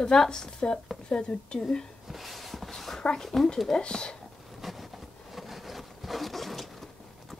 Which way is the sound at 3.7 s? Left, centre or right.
Left.